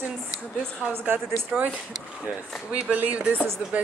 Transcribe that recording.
Since this house got destroyed, Yes. we believe this is the best.